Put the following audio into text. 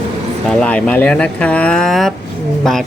สาหร่ายมาแล้วนะครับบา